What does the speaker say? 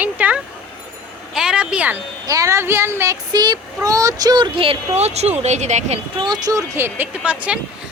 এটা Arabian maxi, প্রচুর ঘের, প্রচুর, এই যে দেখেন প্রচুর ঘের দেখতে পাচ্ছেন।